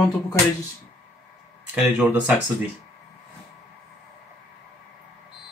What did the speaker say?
Topu kaleci. Kaleci orada saksı değil.